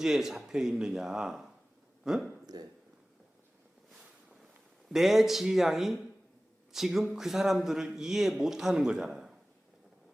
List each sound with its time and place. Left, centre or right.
0.0 s a man's voice: centre
2.5 s speech: right
4.9 s a man's voice: centre